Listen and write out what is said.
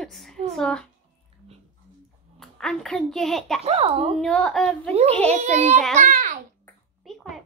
So, and could you hit that notification bell? Be quiet.